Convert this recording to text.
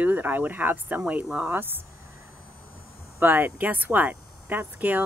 That I would have some weight loss. But guess what? That scale